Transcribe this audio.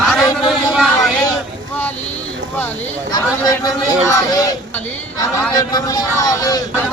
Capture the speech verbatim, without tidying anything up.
ఇవ్వాలి, ఇవ్వాలి, ఇవ్వాలి.